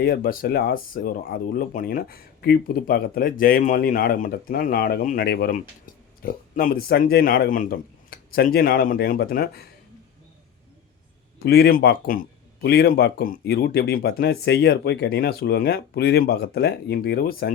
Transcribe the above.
செய்யார் bus ஸ்டாண்டில் as வரும். அது உள்ளே போனீங்கன்னா கீழ்ப்புதுப்பாக்கத்தில் ஜெயமாலினி நாடக மன்றத்தினால் நாடகம் நடைபெறும். நமது சஞ்சய் நாடக மன்றம். சஞ்சய் நாடக மன்றம் எங்கே பார்த்தீங்கன்னா புளியரம்பாக்கம். ரூட் எப்படின்னு பார்த்தீங்கன்னா செய்யார் போய் கேட்டிங்கன்னா சொல்லுவாங்க. புளியரம்பாக்கத்தில் இன்று இரவு.